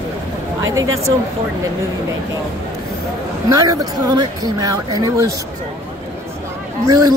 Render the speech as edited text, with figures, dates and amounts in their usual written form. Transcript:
I think that's so important in movie making. Night of the Comet came out, and it was really